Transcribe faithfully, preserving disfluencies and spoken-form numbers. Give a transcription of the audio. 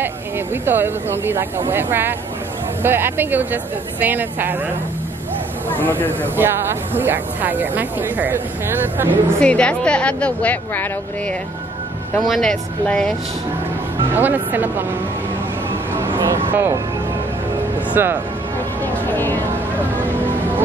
And we thought it was gonna be like a wet ride, but I think it was just a sanitizer. Y'all, we are tired. My feet hurt. See, that's the other wet ride over there. The one that splashed. I want a Cinnabon. Oh, what's up?